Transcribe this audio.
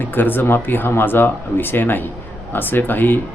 कर्जमाफी हा माझा विषय नाही, असे काही.